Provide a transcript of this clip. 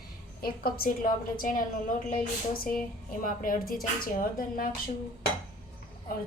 1 cup જેટલો આપણે ચણાનો લોટ લઈ લીધો છે. એમાં આપણે અડધી ચમચી હળદર નાખશું.